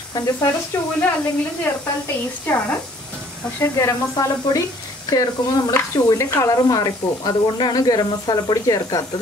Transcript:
പഞ്ചസാര സ്റ്റൂവിൽ അല്ലെങ്കിലും ചേർത്താൽ ടേസ്റ്റാണ്. പക്ഷേ ഗരം മസാലപ്പൊടി ചേർക്കുമ്പോൾ നമ്മുടെ സ്റ്റൂവിൻ്റെ കളറ് മാറിപ്പോവും. അതുകൊണ്ടാണ് ഗരം മസാലപ്പൊടി ചേർക്കാത്തത്.